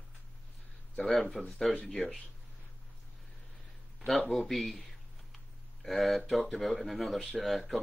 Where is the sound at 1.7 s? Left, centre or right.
Centre.